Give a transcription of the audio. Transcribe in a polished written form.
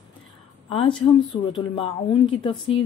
आज हम सूरतुल माऊन की तफसीर।